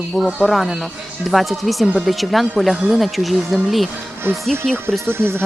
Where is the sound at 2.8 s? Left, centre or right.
Centre.